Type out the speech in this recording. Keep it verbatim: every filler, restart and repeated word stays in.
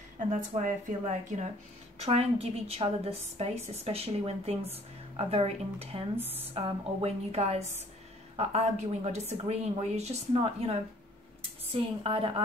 And that's why I feel like, you know, try and give each other the space, especially when things are very intense, um, or when you guys are arguing or disagreeing, or you're just not, you know, seeing eye to eye.